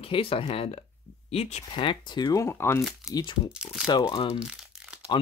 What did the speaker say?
Case I had each pack too on each, so on.